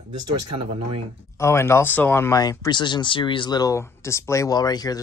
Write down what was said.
This door's kind of annoying. Oh, and also on my Precision Series little display wall right here,